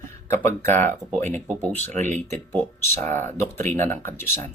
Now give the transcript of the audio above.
Kapag ka ako po ay nagpo-post related po sa doktrina ng Kadyosan.